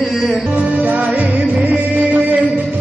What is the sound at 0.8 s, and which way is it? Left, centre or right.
Music, right.